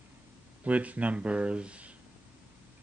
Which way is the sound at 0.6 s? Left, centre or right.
Right.